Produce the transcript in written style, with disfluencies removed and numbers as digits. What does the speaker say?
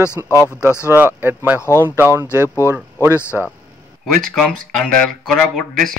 Of Dasara at my hometown Jeypore, Odisha, which comes under Koraput district.